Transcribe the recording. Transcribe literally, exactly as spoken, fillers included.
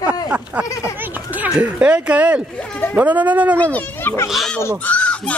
¡Eh, Kael! No, no, no, no, no, no, no, no, no, no, no.